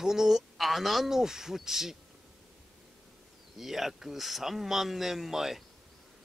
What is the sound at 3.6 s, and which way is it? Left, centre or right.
Speech, centre.